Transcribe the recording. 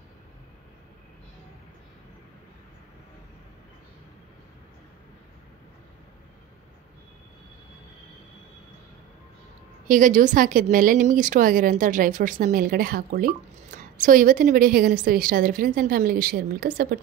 ಈಗ ಜ್ಯೂಸ್ ಹಾಕಿದ ಮೇಲೆ ನಿಮಗೆ ಇಷ್ಟವಾಗಿರೋಂಥ ಡ್ರೈ ಫ್ರೂಟ್ಸ್ನ ಮೇಲ್ಗಡೆ ಹಾಕ್ಕೊಳ್ಳಿ. ಸೊ ಇವತ್ತಿನ ವಿಡಿಯೋ ಹೇಗನ್ನಿಸ್ತು? ಇಷ್ಟ ಆದರೆ ಫ್ರೆಂಡ್ಸ್ ಆ್ಯಂಡ್ ಫ್ಯಾಮಿಲಿಗೆ ಶೇರ್ ಮೂಲಕ ಸಪೋರ್ಟ್.